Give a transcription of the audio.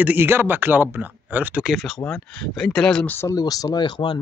يقربك لربنا. عرفتوا كيف يا اخوان؟ فانت لازم تصلي، والصلاة يا اخوان.